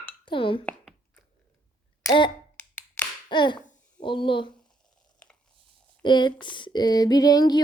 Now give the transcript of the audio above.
Tamam. E, e. Allah. Evet. Bir rengi.